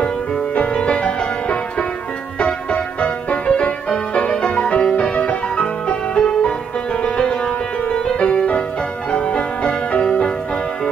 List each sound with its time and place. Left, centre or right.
0.6 s music: left